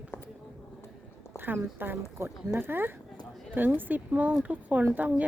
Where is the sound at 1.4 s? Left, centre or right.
Right.